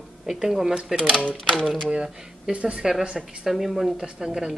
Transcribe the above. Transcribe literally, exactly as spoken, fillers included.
Ahí tengo más, pero ahorita no les voy a dar. Estas jarras aquí están bien bonitas, están grandes.